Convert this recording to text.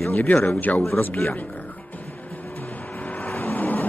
Nie biorę udziału w rozbijankach.